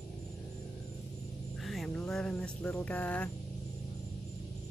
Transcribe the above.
I am loving this little guy.